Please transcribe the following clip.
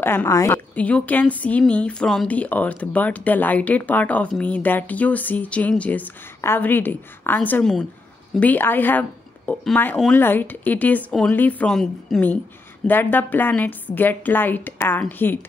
Am I? You can see me from the earth, but the lighted part of me that you see changes every day. Answer moon. B. I have my own light. It is only from me that the planets get light and heat.